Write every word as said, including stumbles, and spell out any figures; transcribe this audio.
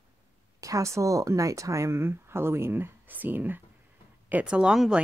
Castle nighttime Halloween scene. It's a long blanket.